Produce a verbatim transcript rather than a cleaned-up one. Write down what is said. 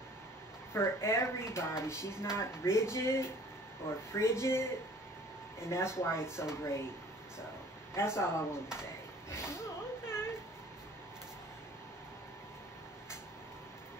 For everybody. She's not rigid or frigid, and that's why it's so great. So that's all I wanted to say. Oh, okay.